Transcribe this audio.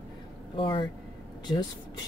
Or just